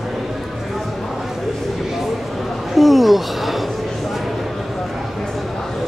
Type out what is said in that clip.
Ooh.